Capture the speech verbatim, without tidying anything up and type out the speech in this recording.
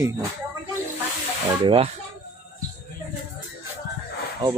Oh, di ba? Oh,